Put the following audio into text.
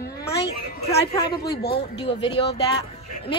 I probably won't do a video of that.